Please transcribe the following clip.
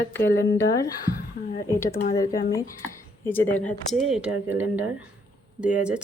Calendar, আর এটা তোমাদেরকে আমি এই যে দেখাচ্ছি, এটা ক্যালেন্ডার 2000।